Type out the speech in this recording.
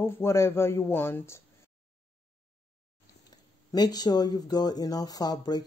Whatever you want. Make sure you've got enough fabric.